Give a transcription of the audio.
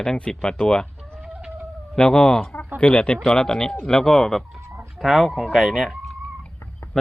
ตั้ง10กว่าตัว แล้วก็คือเหลือเต็มตัวแล้วตอนนี้ แล้วก็แบบเท้าของไก่เนี่ย